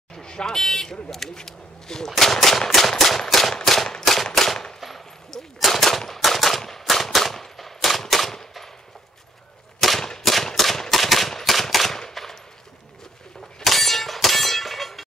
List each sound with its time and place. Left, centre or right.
0.1 s vehicle: left
0.5 s speech: centre
3.0 s machine gun: centre
3.6 s gunshot: centre
9.9 s gunshot: centre
10.4 s gunshot: centre
12.1 s machine gun: centre
13.7 s a sound: centre